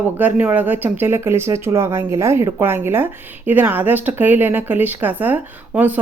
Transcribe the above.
ಒಗ್ಗರಣೆ ಒಳಗೆ ಚಮಚಲೆ ಕಲಿಸಿದ್ರೆ ಚಲೋ ಆಗಂಗಿಲ್ಲ, ಹಿಡ್ಕೊಳಂಗಿಲ್ಲ. ಇದನ್ನು ಆದಷ್ಟು ಕೈಲೇನ ಕಲಿಸಿ ಕಾಸ ಒಂದು.